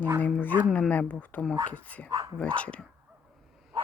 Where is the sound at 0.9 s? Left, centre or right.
Left.